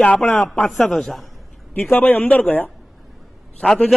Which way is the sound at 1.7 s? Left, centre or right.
Left.